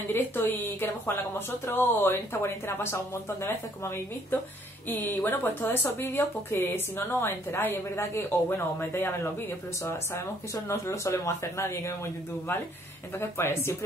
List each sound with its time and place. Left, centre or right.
0.1 s speech: left
10.1 s speech: left
13.2 s speech: left